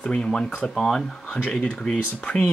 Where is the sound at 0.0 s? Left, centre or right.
Left.